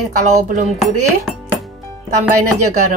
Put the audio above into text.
Kalau belum gurih, tambahin aja garam.